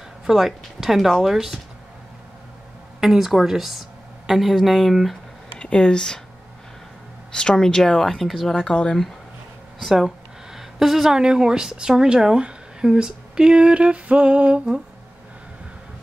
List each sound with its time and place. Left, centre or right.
0.3 s speech: centre
3.0 s speech: centre
5.6 s speech: centre
7.3 s speech: centre
9.8 s a sound: centre
11.1 s speech: centre